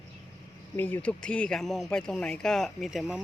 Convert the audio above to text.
มีอยู่ทุกที่ค่ะ มองไปตรงไหนก็มีแต่มะ